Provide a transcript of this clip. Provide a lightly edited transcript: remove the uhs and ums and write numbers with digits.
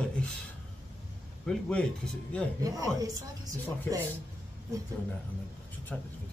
It's really weird because, yeah, you're right. It's like it's doing that, and then I should take this video.